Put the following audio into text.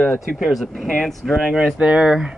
Two pairs of pants drying right there.